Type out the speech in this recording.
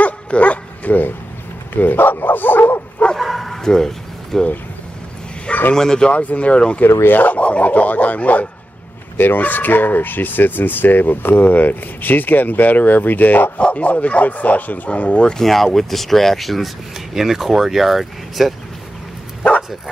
Good, good, good, yes. Good, good. And when the dog's in there, I don't get a reaction from the dog I'm with. They don't scare her. She sits and stable. Good. She's getting better every day. These are the good sessions when we're working out with distractions in the courtyard. Sit. Sit.